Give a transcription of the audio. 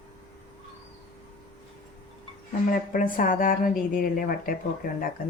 നമ്മളെപ്പോഴും സാധാരണ രീതിയിലല്ലേ വട്ടയപ്പമൊക്കെ ഉണ്ടാക്കുന്നത്.